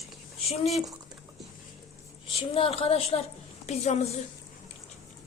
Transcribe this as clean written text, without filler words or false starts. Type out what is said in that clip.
Şimdi arkadaşlar pizzamızı.